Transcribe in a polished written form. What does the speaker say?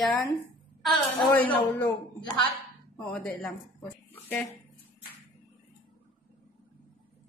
Yan. Oy, nahulog. Lahat? Oo, di lang. Okay.